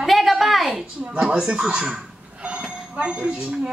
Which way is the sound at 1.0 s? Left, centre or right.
Centre.